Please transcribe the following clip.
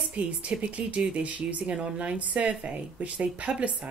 ISPs typically do this using an online survey, which they publicise.